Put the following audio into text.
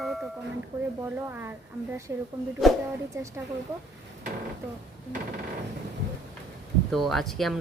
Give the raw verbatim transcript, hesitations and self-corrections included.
তো কমেন্ট করে বলো, আর আমরা সেরকম ভিডিও দেওয়ারই চেষ্টা করব। তো তো আজকে আমরা।